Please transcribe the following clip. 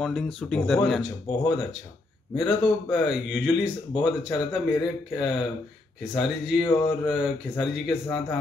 Bonding shooting दरमियान? बहुत अच्छा, बहुत अच्छा। मेरा तो यूजुअली बहुत अच्छा रहता है। मेरे खेसारी जी और खेसारी जी के साथ।